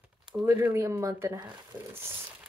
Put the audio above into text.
Literally a month and a half for this.